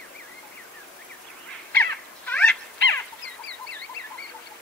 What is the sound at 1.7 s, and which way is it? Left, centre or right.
Crow, centre.